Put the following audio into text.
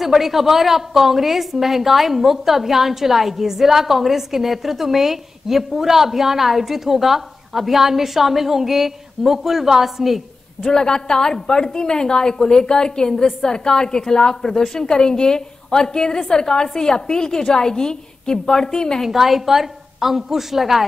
बड़ी खबर, अब कांग्रेस महंगाई मुक्त अभियान चलाएगी। जिला कांग्रेस के नेतृत्व में ये पूरा अभियान आयोजित होगा। अभियान में शामिल होंगे मुकुल वासनिक, जो लगातार बढ़ती महंगाई को लेकर केंद्र सरकार के खिलाफ प्रदर्शन करेंगे और केंद्र सरकार से ये अपील की जाएगी कि बढ़ती महंगाई पर अंकुश लगाए।